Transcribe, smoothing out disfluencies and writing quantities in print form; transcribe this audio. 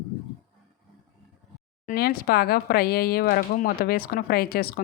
Onions బాగా fry అయ్యే వరకు మూత వేసుకుని ఫ్రై చేసుకుందాం.